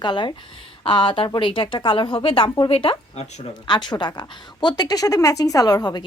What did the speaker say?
Colour, তারপরে এটা একটা কালার হবে। দাম পড়বে এটা 800 টাকা। 800 টাকা। প্রত্যেকটার সাথে ম্যাচিং সালোয়ার হবে।